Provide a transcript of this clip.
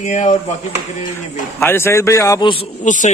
है और बाकी बकरे ये बेच। हाजी सईद भाई, आप उस।